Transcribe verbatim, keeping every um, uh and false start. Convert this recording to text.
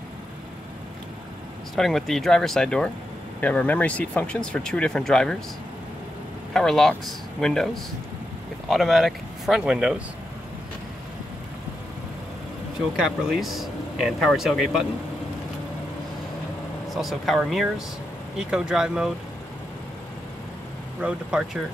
Starting with the driver's side door, we have our memory seat functions for two different drivers, power locks, windows, with automatic front windows, fuel cap release, and power tailgate button. It's also power mirrors, eco drive mode, road departure,